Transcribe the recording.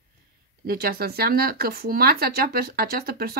Deci asta înseamnă că fumați această persoană.